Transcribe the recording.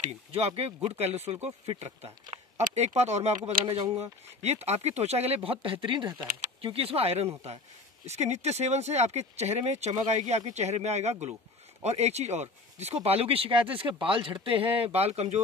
जो आपके good cholesterol को फिट रखता है। अब एक बात और मैं आपको बताना चाहूँगा, ये आपकी त्वचा के लिए बहुत बेहतरीन रहता है क्योंकि इसमें आयरन होता है। इसके नित्य सेवन से आपके चेहरे में चमक आएगी, आपके चेहरे में आएगा ग्लो। और एक चीज़ और, जिसको बालों की शिकायत है, जिसके बाल झड़ते हैं, बाल कमजोर।